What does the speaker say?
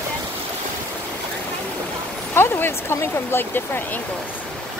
How are the waves coming from like different angles?